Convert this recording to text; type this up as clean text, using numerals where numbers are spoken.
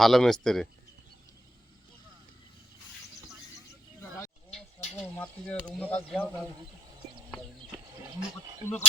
ভালো মিস্ত্রি।